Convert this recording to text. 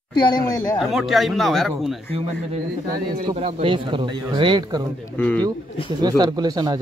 मोटी वाली उंगली ले। अरे मोटी वाली ना हो यार खून है। ह्यूमन में लेने से पहले इसको प्रेस करो, रेड करो, क्यों? इसमें सर्कुलेशन आ।